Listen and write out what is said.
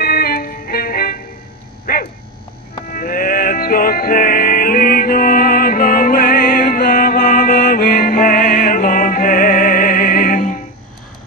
Let's go sailing on the waves of harbor we sail, okay.